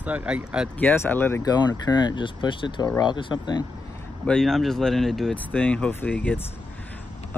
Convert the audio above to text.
I guess I let it go and the current just pushed it to a rock or something. But you know, I'm just letting it do its thing. Hopefully it gets